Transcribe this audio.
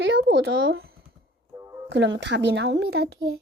흘려보죠. 그러면 답이 나옵니다, 뒤에.